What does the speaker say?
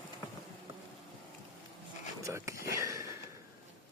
Такі.